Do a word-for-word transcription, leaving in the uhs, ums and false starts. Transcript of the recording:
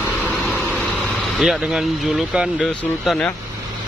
Iya, dengan julukan The Sultan ya.